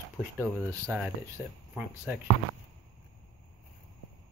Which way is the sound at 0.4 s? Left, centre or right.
Centre.